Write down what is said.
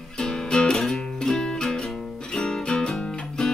(no speech)